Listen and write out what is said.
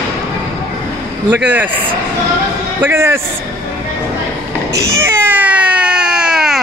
Look at this. Look at this. Yeah!